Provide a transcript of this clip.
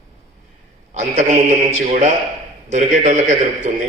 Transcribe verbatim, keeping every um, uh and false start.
అంతకుముందు నుంచి కూడా దొరికేటోళ్ళకే దొరుకుతుంది.